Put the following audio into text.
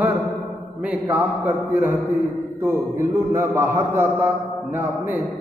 घर में काम करती रहती तो गिल्लू न बाहर जाता न अपने।